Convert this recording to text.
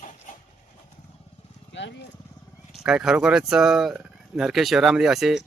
काय खरोखरच नरखेड शहरामध्ये असे.